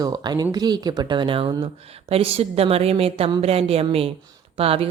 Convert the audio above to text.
അനുഗ്രഹിക്കപ്പെട്ടവനാകുന്നു. പരിശുദ്ധ മറിയമേ തമ്പുരാന്റെ അമ്മേ, പാപികളായ